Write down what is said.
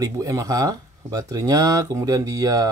mAh baterainya, kemudian dia